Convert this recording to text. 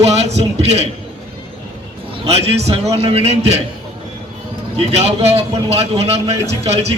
आज संपली आहे. माझी सर्वांना विनंती आहे की गावगाव आपण वाद होणार नाही याची काळजी.